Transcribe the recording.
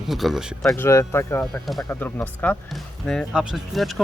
Zgadza się. Także taka drobnostka. A przed chwileczką